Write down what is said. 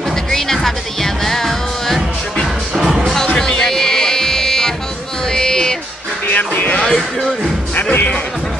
Put the green on top of the yellow. Hopefully, hopefully. Should be MDA. MDA.